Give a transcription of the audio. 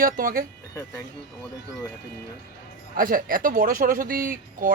ইয়ার তোমাকে। Thank you, তোমাদেরকেও happy new year. আচ্ছা, এত বড় সরস্বতী।